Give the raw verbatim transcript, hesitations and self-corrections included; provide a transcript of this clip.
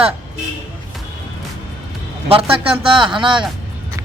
ಬರ್ತಕ್ಕಂಥ ಹಣ.